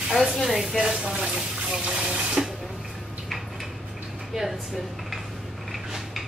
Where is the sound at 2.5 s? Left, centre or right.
Centre.